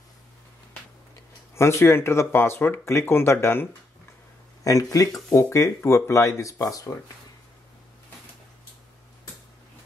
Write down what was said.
Once you enter the password, click on the done and click OK to apply this password.